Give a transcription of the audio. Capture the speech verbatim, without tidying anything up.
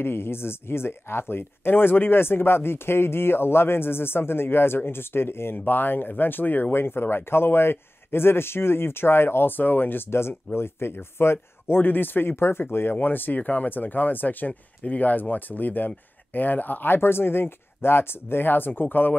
D. He's, he's the athlete. Anyways, what do you guys think about the K D elevens? Is this something that you guys are interested in buying eventually? You're waiting for the right colorway? Is it a shoe that you've tried also and just doesn't really fit your foot? Or do these fit you perfectly? I wanna see your comments in the comment section if you guys want to leave them. And I personally think that they have some cool colorways.